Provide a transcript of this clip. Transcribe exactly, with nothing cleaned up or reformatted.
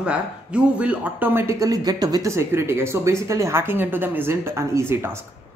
You will automatically get with the security, guys. So basically hacking into them isn't an easy task.